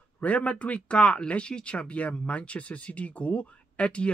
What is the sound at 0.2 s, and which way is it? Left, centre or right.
Speech, left.